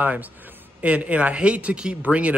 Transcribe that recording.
Times. And I hate to keep bringing